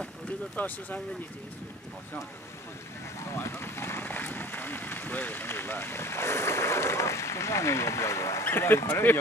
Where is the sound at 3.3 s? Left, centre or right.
Left.